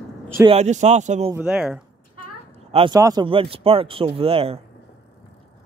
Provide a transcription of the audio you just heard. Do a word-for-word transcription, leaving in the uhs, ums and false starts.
See, I just saw some over there. Huh? I saw some red sparks over there.